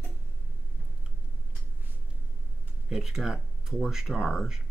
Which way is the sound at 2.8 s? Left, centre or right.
Centre.